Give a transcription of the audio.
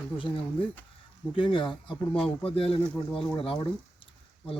సంతోషంగా ఉంది. ముఖ్యంగా అప్పుడు మా ఉపాధ్యాయులు అయినటువంటి వాళ్ళు కూడా రావడం, వాళ్ళ.